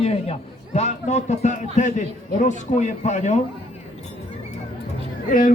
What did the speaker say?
No to tedy rozkuję panią.